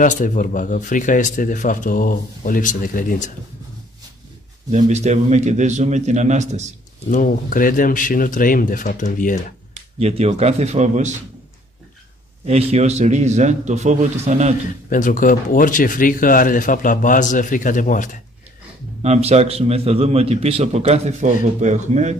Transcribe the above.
Asta e vorba, că frica este de fapt o lipsă de credință. Δεν πιστεύουμε και δεν ζούμε την Ανάσταση. Nu credem și nu trăim de fapt învierea. Γιατί ο κάθε φόβος έχει ως ρίζα το φόβο του θανάτου. Pentru că orice frică are de fapt la bază frica de moarte. Αν ψάξουμε θα δούμε ότι πίσω από κάθε φόβο που έχουμε